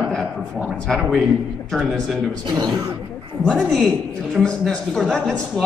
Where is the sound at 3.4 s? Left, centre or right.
Centre.